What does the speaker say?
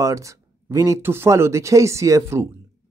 We need to follow the KCF rule.